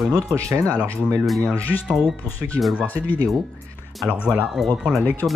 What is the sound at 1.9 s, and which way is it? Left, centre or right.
Speech, centre.